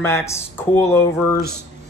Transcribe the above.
Max coilovers.